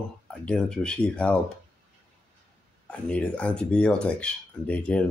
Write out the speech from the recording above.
I didn't receive help. I needed antibiotics and they didn't.